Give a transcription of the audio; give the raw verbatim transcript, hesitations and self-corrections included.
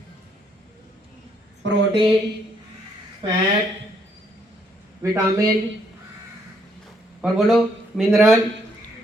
Protein, fat, vitamin और बोलो mineral.